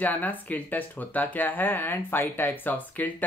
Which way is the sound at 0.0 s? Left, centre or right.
Left.